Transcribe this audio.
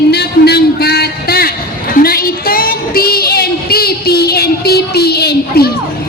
Ng bata na itong PNP, PNP, PNP.